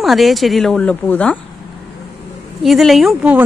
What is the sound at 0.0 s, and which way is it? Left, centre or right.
A woman's voice, centre.